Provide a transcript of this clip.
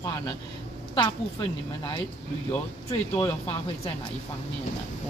话呢，大部分你们来旅游最多的花费在哪一方面呢？